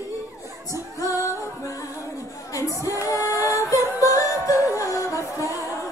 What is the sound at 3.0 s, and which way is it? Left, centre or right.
Singing, left.